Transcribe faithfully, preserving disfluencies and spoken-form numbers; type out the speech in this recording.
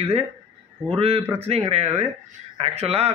இது ஒரு பிரச்சனையும் கிடையாது. ஆக்சுவலாக.